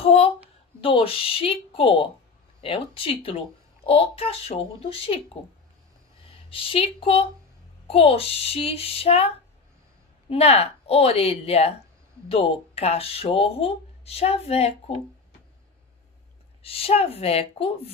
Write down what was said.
Do Chico é o título, O Cachorro do Chico. Chico cochicha na orelha do cachorro Xaveco. Xaveco.